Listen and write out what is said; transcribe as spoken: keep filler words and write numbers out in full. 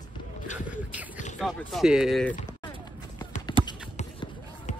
Stop it, stop it. Yeah.